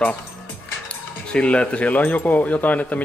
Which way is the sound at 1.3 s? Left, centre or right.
Left.